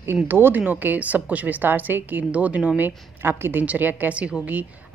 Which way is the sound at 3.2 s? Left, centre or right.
Right.